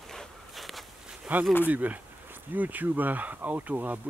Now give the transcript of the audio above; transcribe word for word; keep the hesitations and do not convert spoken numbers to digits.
Hallo liebe YouTuber, Autorer,